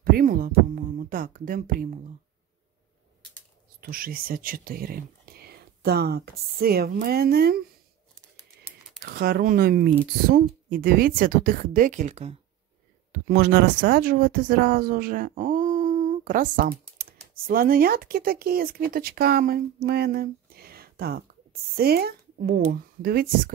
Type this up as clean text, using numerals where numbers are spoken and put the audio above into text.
Примула, по-моєму. Так, Дем Примула. 164. Так, це в мене Харуно Міцу. І дивіться, тут їх декілька. Тут можна розсаджувати зразу же. О, краса. Слоненятки такі з квіточками в мене. Так, це, о, дивіться,